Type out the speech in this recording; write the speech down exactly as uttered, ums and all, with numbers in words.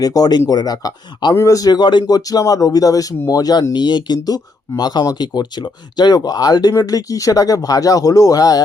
Recording করে রাখা। আমি বেশ রেকর্ডিং করছিলাম আর রবিদা বেশ মজা নিয়ে কিন্তু মাখামাখি করছিল। যাই হোক, আলটিমেটলি কি সেটাকে ভাজা হলো? হ্যাঁ।